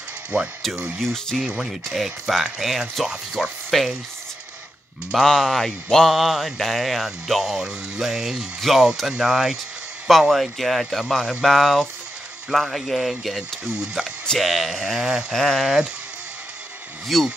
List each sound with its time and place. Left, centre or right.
0.3 s speech: right
0.9 s speech: centre
1.4 s mantra: centre
3.1 s speech: centre
5.1 s mantra: centre
9.0 s speech: centre
10.0 s mantra: centre
14.4 s speech: centre
15.3 s mantra: centre
15.6 s speech: centre
17.1 s mantra: centre